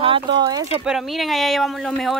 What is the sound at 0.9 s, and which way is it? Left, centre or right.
Speech, centre.